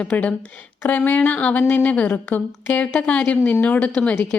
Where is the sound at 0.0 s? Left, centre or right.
Centre.